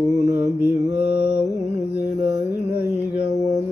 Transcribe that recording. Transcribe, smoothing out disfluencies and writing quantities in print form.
بما أنزل إليك.